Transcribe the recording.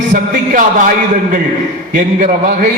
சந்திக்காத ஆயுதங்கள் என்கிற வகை.